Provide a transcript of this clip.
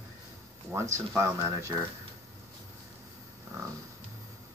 Once in File Manager,